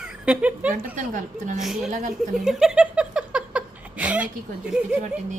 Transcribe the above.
గంటతో కలుపుతున్నానండి. ఎలా కలుపుతలేను, అమ్మాయికి కొంచెం పిచ్చి పట్టింది.